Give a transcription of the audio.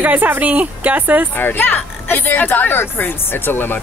You guys have any guesses? I already Yeah, either a dog or a cruise. It's a limo.